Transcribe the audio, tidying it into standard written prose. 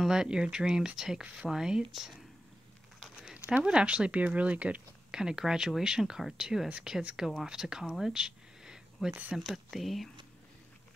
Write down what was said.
Let your dreams take flight. That would actually be a really good kind of graduation card too, as kids go off to college, with sympathy.